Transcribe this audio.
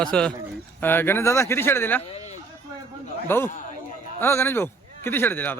असं गणेश दादा, किती शेळ्या दिल्या भाऊ? गणेश भाऊ, किती शेळ्या दिल्या आता?